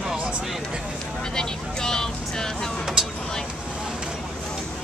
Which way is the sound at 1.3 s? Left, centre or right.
Centre.